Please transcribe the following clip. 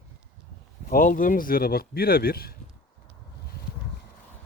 Aldığımız yere bak birebir.